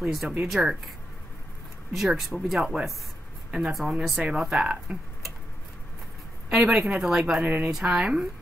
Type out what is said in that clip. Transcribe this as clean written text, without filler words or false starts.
Please don't be a jerk. Jerks will be dealt with. And that's all I'm going to say about that. Anybody can hit the like button at any time.